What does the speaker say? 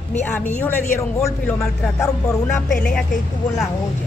A mi hijo le dieron golpe y lo maltrataron por una pelea que él tuvo en La Joya.